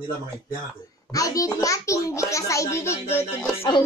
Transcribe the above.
I did nothing because I didn't go to the school.